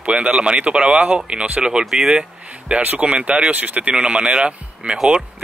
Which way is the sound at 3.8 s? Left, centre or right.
Right.